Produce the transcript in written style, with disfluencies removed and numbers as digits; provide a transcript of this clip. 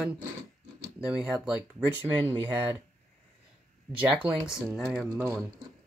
Then we had like Richmond, we had Jack Link's, and now we have Moen.